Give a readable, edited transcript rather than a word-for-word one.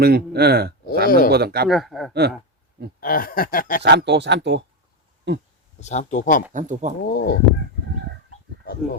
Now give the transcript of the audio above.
1 เออ 31 บ่ต้องกลับ เออ สามตัว สามตัว สามตัวพร้อม สามตัวพร้อม โอ้